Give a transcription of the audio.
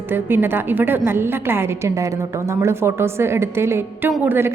പിന്നെ ഇവിടെ നല്ല ക്ലാരിറ്റി ഉണ്ടായിരുന്നു കേട്ടോ. നമ്മൾ ഫോട്ടോസ് എടുത്തതിൽ ഏറ്റവും കൂടുതൽ.